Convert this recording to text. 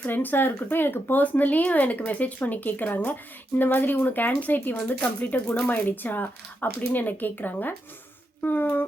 ஃப்ரெண்ட்ஸாக இருக்கட்டும், எனக்கு பர்சனலியும் எனக்கு மெசேஜ் பண்ணி கேட்குறாங்க, இந்த மாதிரி உனக்கு ஆன்சைட்டி வந்து கம்ப்ளீட்டாக குணமாயிடுச்சா அப்படின்னு என்னை கேட்குறாங்க.